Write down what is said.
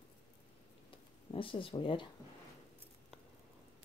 This is weird.